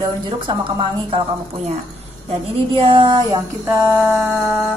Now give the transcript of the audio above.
Daun jeruk sama kemangi kalau kamu punya. Dan ini dia yang kita.